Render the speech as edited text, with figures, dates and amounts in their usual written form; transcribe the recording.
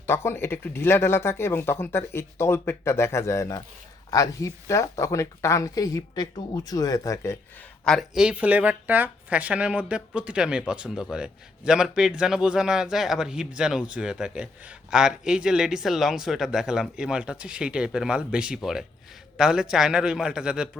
তখন এটা একটু ঢিলা ঢালা থাকে এবং তখন তার এই তলপেটটা দেখা যায় না, আর হিপটা তখন একটু টান খেয়ে হিপটা একটু উঁচু হয়ে থাকে। আর এই ফ্লেভারটা ফ্যাশনের মধ্যে প্রতিটা মেয়ে পছন্দ করে, যে আমার পেট যেন বোঝা না যায়, আবার হিপ যেন উঁচু হয়ে থাকে। আর এই যে লেডিসের লং সোয়েটার দেখালাম, এই মালটা হচ্ছে সেই টাইপের মাল বেশি পড়ে। তাহলে চায়নার ওই মালটা যাদের